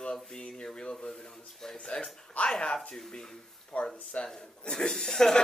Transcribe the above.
Love being here. We love living on this place. I have to, being part of the Senate, of course.